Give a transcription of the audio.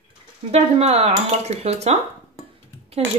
من بعد ما عمرت الحوته كنجيب.